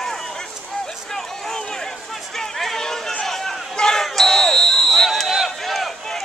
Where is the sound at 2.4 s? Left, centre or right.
Centre.